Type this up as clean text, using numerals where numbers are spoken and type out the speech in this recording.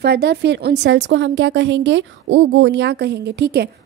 Further फिर उन sales को हम क्या कहेंगे, ऊगोनिया कहेंगे, ठीक है।